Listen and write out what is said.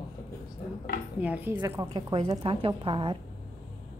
Me avisa qualquer coisa, tá? Que eu paro.